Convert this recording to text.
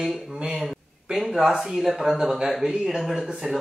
பெண் ராசியில பிறந்தவங்க வெளி இடங்களுக்கு செல்லும்.